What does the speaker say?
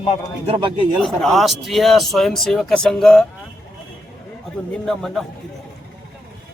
ಇದ್ರ ಬಗ್ಗೆ ಎಲ್ಲಿ ಸರ್? ರಾಷ್ಟ್ರೀಯ ಸ್ವಯಂ ಸೇವಕ ಸಂಘ ಅದು ನಿನ್ನ ಮನ್ನ ಹುಟ್ಟಿದೆ.